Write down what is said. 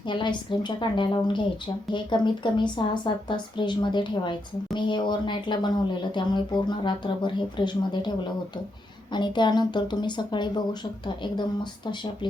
याला आईस्क्रीमच्या कांड्या लावून घ्यायच्या. हे कमीत कमी 6-7 तास फ्रीजमध्ये ठेवायचं. मी हे ओव्हरनाईटला बनवलेलं, त्यामुळे पूर्ण रात्रभर हे फ्रीजमध्ये ठेवलं होतं. आणि त्यानंतर तुम्ही सकाळी बघू शकता, एकदम मस्त अशी आपली.